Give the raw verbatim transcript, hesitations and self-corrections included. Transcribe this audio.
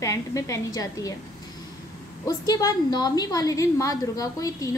Pant में पहनी जाती है। उसके बाद नवमी वाले दिन माँ दुर्गा को ये तीनों।